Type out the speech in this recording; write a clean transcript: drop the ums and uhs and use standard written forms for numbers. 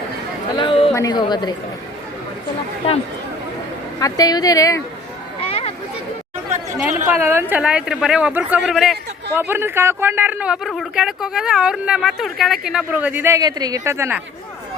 ಮನೆಗೆ ಹೋಗೋದ್ರಿ. ಚಲೋ ತಮ್ ಅತ್ತೆ ಇವ್ದೇ ರೀ ನೆನಪಾದ ಅದೊಂದು ಚಲೋ ಐತ್ರಿ. ಬರೇ ಒಬ್ರಿಗೊಬ್ರು, ಬರೇ ಒಬ್ರನ್ನ ಕಳ್ಕೊಂಡಾರನ್ನ ಒಬ್ರು ಹುಡ್ಕಾಡಕ್ ಹೋಗೋದು, ಅವ್ರನ್ನ ಮತ್ತೆ ಹುಡ್ಕಾಡಕ್ ಇನ್ನೊಬ್ರು ಹೋಗೋದು, ಇದೇ ಆಗೈತ್ರಿ ಈಗ ಇಟ್ಟತನ.